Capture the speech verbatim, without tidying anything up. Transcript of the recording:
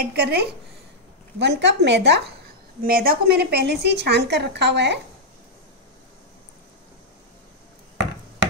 Add कर रहे हैं वन कप मैदा। मैदा को मैंने पहले से ही छान कर रखा हुआ है।